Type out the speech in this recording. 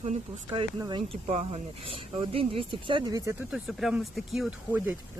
Вони пускають новенькі пагони. Один 250, дивіться, тут ось прямо ось такі от ходять.